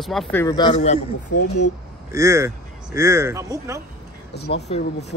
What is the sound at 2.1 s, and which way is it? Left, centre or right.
Speech, centre.